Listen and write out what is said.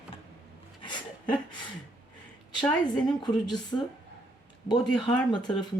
Çay Zen'in kurucusu Bodhidharma tarafından.